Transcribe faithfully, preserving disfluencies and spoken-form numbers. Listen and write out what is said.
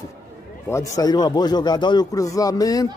Pode sair uma boa jogada. Olha o cruzamento.